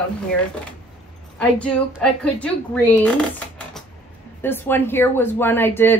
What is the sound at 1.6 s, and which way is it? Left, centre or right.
A woman's voice, centre.